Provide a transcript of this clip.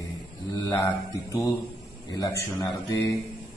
La actitud, el accionar de